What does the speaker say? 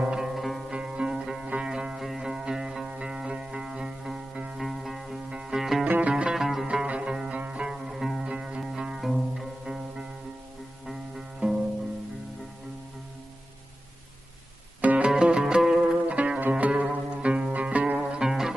(no speech)